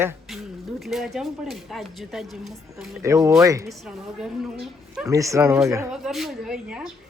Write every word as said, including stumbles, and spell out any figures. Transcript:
હમ, દૂધ લેવા જવું પડે ને, તાજું તાજું મસ્ત મજાનું. એવું હોય? મિશ્રણ વગરનું. મિશ્રણ વગર. મિશ્રણ વગરનું જ હોય અહીંયા.